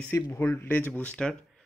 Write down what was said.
DC voltage booster.